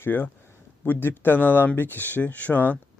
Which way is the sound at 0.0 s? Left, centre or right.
Left.